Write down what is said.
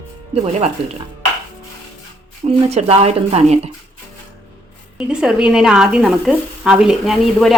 ഇതുപോലെ വറുത്ത് കിട്ടണം. ഒന്ന് ചെറുതായിട്ടൊന്ന് തണിയട്ടെ. ഇത് സെർവ് ചെയ്യുന്നതിന് ആദ്യം നമുക്ക് അവിൽ, ഞാൻ ഇതുപോലെ.